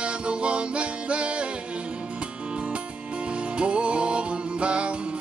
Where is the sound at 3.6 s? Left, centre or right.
Right.